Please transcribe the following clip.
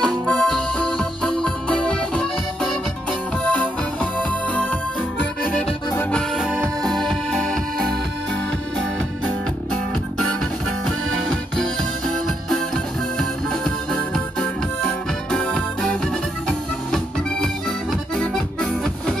(no speech)